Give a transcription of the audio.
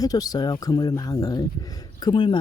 해줬어요. 그물망을.